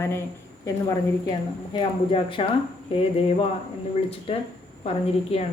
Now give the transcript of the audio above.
എന്ന് പറഞ്ഞിരിക്കുകയാണ്. ഹേ അംബുജാക്ഷ, ഹേ ദേവ എന്ന് വിളിച്ചിട്ട് പറഞ്ഞിരിക്കുകയാണ്.